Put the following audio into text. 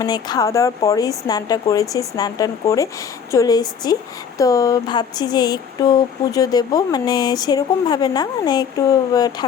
মানে খাওয়া দাওয়ার পরেই স্নানটা করেছি, স্নান টান করে চলে এসেছি। তো ভাবছি যে একটু পুজো দেব, মানে সেরকমভাবে না, মানে একটু।